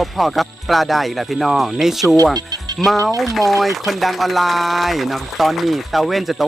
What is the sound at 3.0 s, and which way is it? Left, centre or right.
Speech, right.